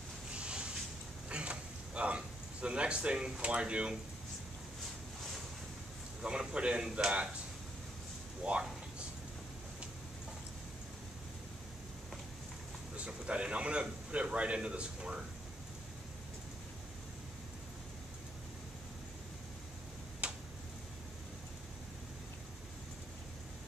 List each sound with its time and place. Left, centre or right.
0.4 s a sound: centre
6.2 s a man's voice: centre
8.5 s a man's voice: centre
12.9 s a man's voice: right
20.2 s tick-tock: right